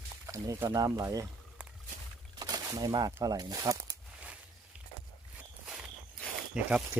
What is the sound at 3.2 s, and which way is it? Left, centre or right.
Speech, right.